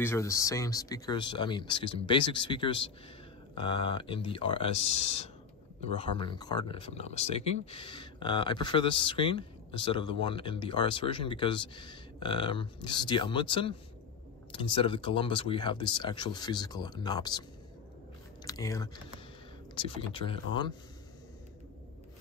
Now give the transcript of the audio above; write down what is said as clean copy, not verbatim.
These are the same speakers, I mean, excuse me, basic speakers in the RS. They were Harman and Kardon, if I'm not mistaken. I prefer this screen instead of the one in the RS version because this is the Amundsen instead of the Columbus, where you have these actual physical knobs. And let's see if we can turn it on.